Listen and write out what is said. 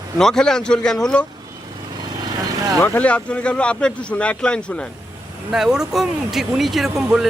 নোয়াখালী আঞ্চলিক গান হলো, নোয়াখালী আঞ্চলিক গান হলো। আপনি একটু শোনেন, এক লাইন শোনেন। না, ওরকম ঠিক উনি যেরকম বললেন।